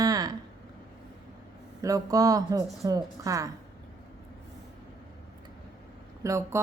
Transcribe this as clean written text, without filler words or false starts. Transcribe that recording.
5 แล้วก็ 66 ค่ะ แล้วก็